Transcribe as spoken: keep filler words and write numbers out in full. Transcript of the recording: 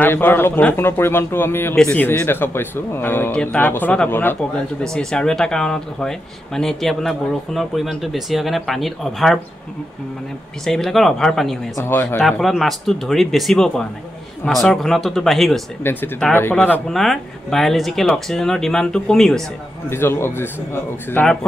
এইবাৰ অলপ বৰষুণৰ পৰিমাণটো আমি অলপ বেছিয়ে বেছি হৈছে। দেখা পাইছোঁ। আৰু এতিয়া তাৰ ফলত আপোনাৰ প্ৰব্লেমটো বেছি হৈছে। আৰু এটা কাৰণত হয়, মানে এতিয়া আপোনাৰ বৰষুণৰ পৰিমাণটো বেছি হোৱাৰ কাৰণে পানীত অভাৰ, মানে ফিচাৰীবিলাকত অভাৰ পানী হৈ আছে। তাৰ ফলত মাছটো ধৰি বেচিব পৰা নাই, মাছৰ ঘনত্বটো বাঢ়ি গৈছে। তাৰ ফলত আপোনাৰ বায়'লজিকেল অক্সিজেনৰ ডিমাণ্ডটো কমি গৈছে। তাৰ।